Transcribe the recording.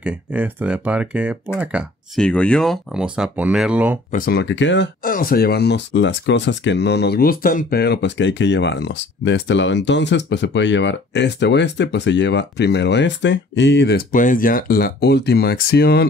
Este de parque por acá. Sigo yo. Vamos a ponerlo pues en lo que queda. Vamos a llevarnos las cosas que no nos gustan, pero pues que hay que llevarnos. De este lado entonces, pues se puede llevar este o este, pues se lleva primero este. Y después ya la última acción.